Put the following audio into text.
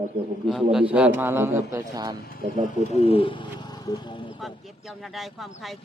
ครับตาชาญมาแล้วครับตาชาญ สำหรับผู้ที่เดินทางมา ความเจ็บเจ้านาใดความใคร